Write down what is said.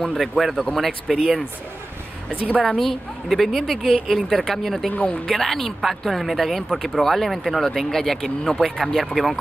Un recuerdo, como una experiencia. Así que para mí, independiente que el intercambio no tenga un gran impacto en el metagame, porque probablemente no lo tenga, ya que no puedes cambiar Pokémon.